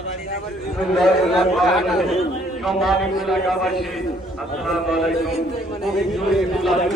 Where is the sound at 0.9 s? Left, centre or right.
Centre.